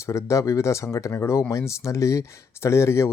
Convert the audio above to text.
ವಿರುದ್ಧ ವಿವಿಧ ಸಂಘಟನೆಗಳು ಮೈನ್ಸ್ನಲ್ಲಿ ಸ್ಥಳೀಯರಿಗೆ.